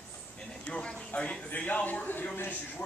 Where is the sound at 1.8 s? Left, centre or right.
Left.